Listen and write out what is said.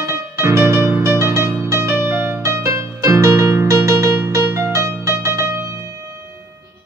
(no speech)